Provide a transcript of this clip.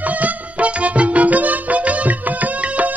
(no speech)